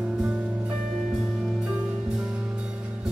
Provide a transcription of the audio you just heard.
(no speech)